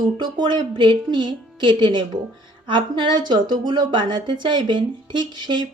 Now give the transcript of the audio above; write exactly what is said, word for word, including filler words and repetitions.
দুটো করে ব্রেড নিয়ে কেটে নেব। আপনারা যতগুলো বানাতে চাইবেন ঠিক সেই।